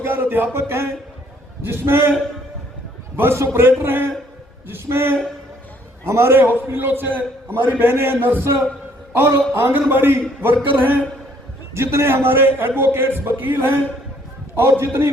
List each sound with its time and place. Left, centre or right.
0.0 s a sound: right
0.5 s a man's voice: right
3.2 s a man's voice: right
3.7 s a man's voice: right
9.5 s a man's voice: right
11.7 s a man's voice: right
12.2 s a man's voice: right